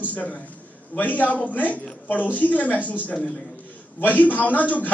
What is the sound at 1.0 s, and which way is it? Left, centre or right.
A man's voice, left.